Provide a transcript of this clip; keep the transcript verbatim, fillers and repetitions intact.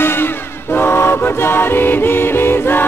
როგორ ზარი.